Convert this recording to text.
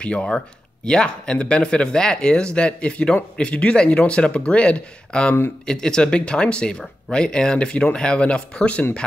Yeah, and the benefit of that is that if you do that and you don't set up a grid, it's a big time saver, right? And if you don't have enough person